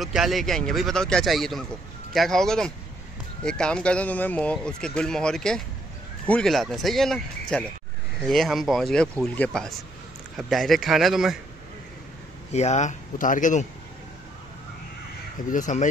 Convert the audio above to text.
तो क्या लेके आएंगे भाई बताओ, क्या चाहिए तुमको, क्या खाओगे तुम? एक काम करते हैं, तुम्हें उसके गुलमोहर के फूल खिलाते हैं, सही है ना? चलो ये हम पहुंच गए फूल के पास। अब डायरेक्ट खाना है तुम्हें या उतार के दूँ? अभी तो समझ।